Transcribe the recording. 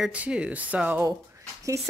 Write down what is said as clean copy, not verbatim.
Too. So he